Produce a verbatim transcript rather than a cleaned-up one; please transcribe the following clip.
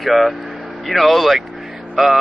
Uh, you know, like. Uh,